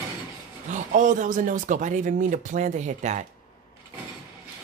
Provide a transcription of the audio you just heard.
Oh, that was a no-scope. I didn't even mean to plan to hit that.